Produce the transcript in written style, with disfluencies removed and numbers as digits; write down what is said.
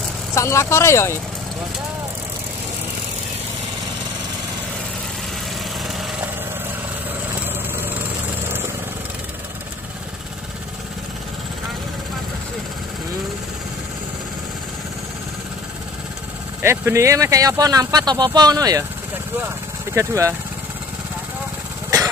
Sak traktor ya iki. Benihnya meh kayak apa nampat apa-apa ngono ya? 32. 32.